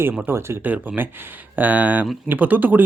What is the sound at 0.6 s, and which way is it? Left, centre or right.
Speech, right.